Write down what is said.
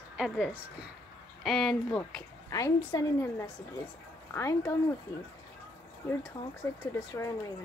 At this. And look, I'm sending him messages. I'm done with you. You're toxic to destroy and Raven.